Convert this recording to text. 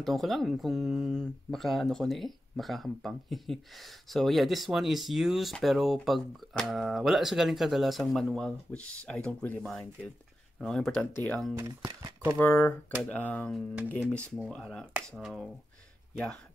Ko lang kung maka ano ko ni eh, makahampang. So yeah, this one is used pero pag wala sa galing kadalasang manual, which I don't really mind it. No, importante ang cover kad ang game mismo ara. So yeah.